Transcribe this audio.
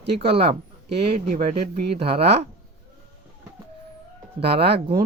কি করলাম? এ divided B দ্বারা গুণ।